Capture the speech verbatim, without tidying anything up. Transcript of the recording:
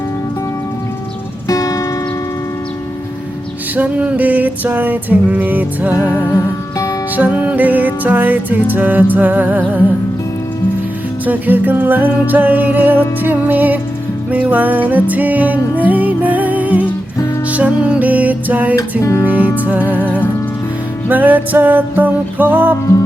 ฉันดีใจที่มีเธอ ฉันดีใจที่เจอเธอ เธอคือกำลังใจเดียวที่มี ไม่ว่านาทีไหนไหนๆฉันดีใจที่มีเธอ แม้จะต้องพบ